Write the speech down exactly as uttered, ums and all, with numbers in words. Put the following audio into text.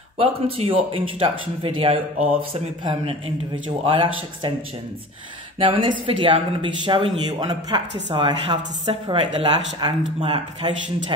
Welcome to your introduction video of semi-permanent individual eyelash extensions. Now in this video I'm going to be showing you on a practice eye how to separate the lash and my application technique.